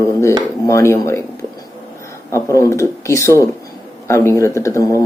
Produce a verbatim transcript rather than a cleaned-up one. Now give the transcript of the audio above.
வந்து மானியம் வரைக்கும். அப்புறம் வந்துட்டு கிஷோர் அப்படிங்கிற திட்டத்தின் மூலம்.